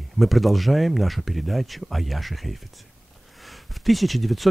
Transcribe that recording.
Мы продолжаем нашу передачу о Яше Хейфеце. В 1900